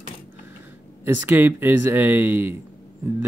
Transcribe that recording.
Escape is a...